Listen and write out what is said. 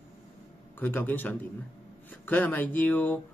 佢究竟想點呢？佢係咪要？